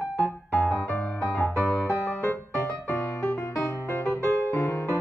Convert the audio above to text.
(no speech)